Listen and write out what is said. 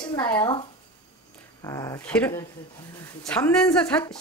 신나요? 아, 기름 잡냄새.